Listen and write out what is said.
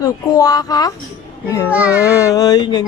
รือกลัวคะเฮ้ย